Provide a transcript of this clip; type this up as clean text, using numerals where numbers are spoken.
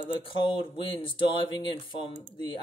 The cold winds diving in from the